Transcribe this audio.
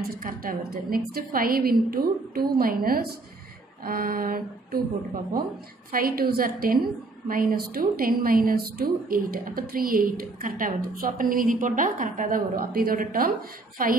Answer கரெக்டாக வருது. Next 5 into 2 minus 2 போட்டு பார்ப்போம். 5 2 are 10 minus 2, 10 minus 2 8. அப்போ 3 8 கரெக்டாக வருது. ஸோ அப்போ நீ இது போட்டால் கரெக்டாக தான் வரும். அப்போ இதோட டேர்ம் 5.